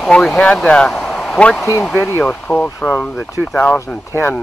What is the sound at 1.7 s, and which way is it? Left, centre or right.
Speech, left.